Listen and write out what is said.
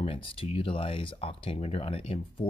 To utilize OctaneRender on an M4.